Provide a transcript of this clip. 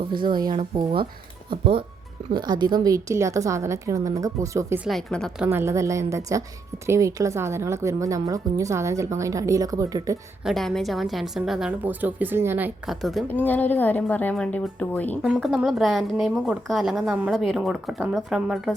Office വഴിയാണ് പോവുക. അപ്പോൾ അധികം വെയിറ്റ് ഇല്ലാത്ത സാധനമൊക്കെ ആണെന്നുണ്ടെങ്കിൽ പോസ്റ്റ് ഓഫീസിൽ അയക്കണത് അത്ര നല്ലതല്ല. എന്താ വെച്ചാൽ ഇത്രയും വെയിറ്റുള്ള സാധനങ്ങളൊക്കെ വരുമ്പോൾ നമ്മളെ കുഞ്ഞു സാധനം ചിലപ്പോൾ അതിന്റെ അടിയിലൊക്കെ പെട്ടിട്ട് അത് ഡാമേജ് ആവാൻ ചാൻസ് ഉണ്ട്. അതാണ് പോസ്റ്റ് ഓഫീസിൽ ഞാൻ അയക്കാത്തത്. പിന്നെ ഞാനൊരു കാര്യം പറയാൻ വേണ്ടി വിട്ടുപോയി. നമുക്ക് നമ്മൾ ബ്രാൻഡ് നെയിമും കൊടുക്കുക, അല്ലെങ്കിൽ നമ്മളെ പേരും കൊടുക്കട്ടോ. നമ്മൾ ഫ്രം അഡ്രസ്.